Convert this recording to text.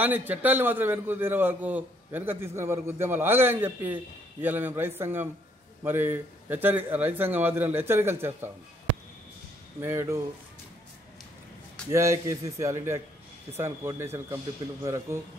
కానీ చట్టాన్ని మాత్రం వెనుక తీరే వరకు, వెనుక తీసుకునే వరకు ఉద్యమాలు ఆగాయని చెప్పి ఇవాళ మేము రైతు సంఘం మరి రైతు సంఘం ఆధ్వర్యంలో హెచ్చరికలు చేస్తా ఉన్నాం. నేడు AIKCC All India Kisan Coordination Committee పిలుపు మేరకు.